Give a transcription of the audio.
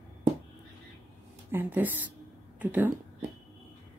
and this to the